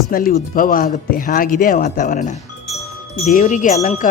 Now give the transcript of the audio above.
ನಲ್ಲಿ ಉದ್ಭವ ಆಗುತ್ತೆ, ಹಾಗಿದೆ ವಾತಾವರಣ. ದೇವರಿಗೆ ಅಲಂಕಾರ.